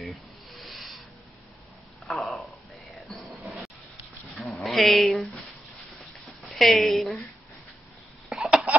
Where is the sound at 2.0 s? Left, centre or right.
Centre.